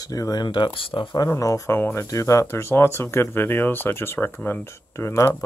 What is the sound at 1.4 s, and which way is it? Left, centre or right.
Speech, left.